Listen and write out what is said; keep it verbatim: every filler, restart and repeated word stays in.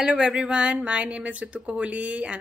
Hello everyone, my name is Ritu Kohli and